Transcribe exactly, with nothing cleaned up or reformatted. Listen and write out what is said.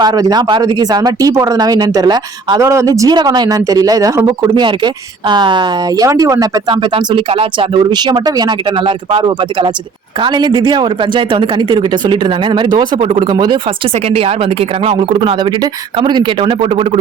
பார்வதி தான். பார்வதிக்கு சாதாரண டீ போடுறதுனாவே என்னன்னு தெரியல. அதோட வந்து ஜீரகம்னா என்னன்னு தெரியல. இதெல்லாம் ரொம்ப கொடுமையா இருக்கு. ஆஹ் எவண்டி ஒன்ன பெத்தான் பெத்தான்னு சொல்லி கலாச்சு அந்த ஒரு விஷயம் மட்டும் வியனா கிட்ட நல்லா இருக்கு. பார்வை பார்த்து கலாச்சுது. காலையில திவ்யா ஒரு பஞ்சாயத்தை வந்து கனித்தெரு கிட்ட சொல்லிட்டு இருந்தாங்க. இந்த மாதிரி தோசை போட்டு கொடுக்கும்போது ஃபர்ஸ்ட் செகண்ட் யார் வந்து கேட்கறாங்களோ அவங்களுக்கு கொடுக்கணும். அதை விட்டுட்டு கமருதீன் கேட்ட உடனே போட்டு போட்டு.